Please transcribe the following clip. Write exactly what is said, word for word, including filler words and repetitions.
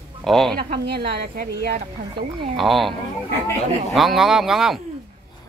Ồ. Là không nghe lời là sẽ bị độc thần chú nha. Ồ. Ngon ngon không? Ngon không?